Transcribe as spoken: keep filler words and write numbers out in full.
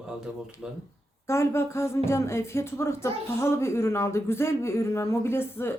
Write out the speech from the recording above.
Aldığı koltukların. Galiba Kazımcan e, fiyat olarak da pahalı bir ürün aldı. Güzel bir ürün var. Mobilyası.